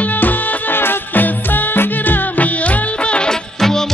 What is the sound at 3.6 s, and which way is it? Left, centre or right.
Music, centre.